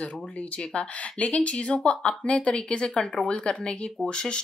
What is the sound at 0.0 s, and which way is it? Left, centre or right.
Speech, left.